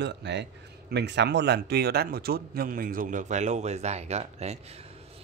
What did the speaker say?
Lượng đấy. Mình sắm một lần tuy nó đắt một chút nhưng mình dùng được về lâu về dài các bạn. Đấy.